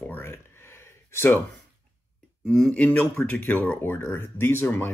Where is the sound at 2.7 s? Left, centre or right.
Centre.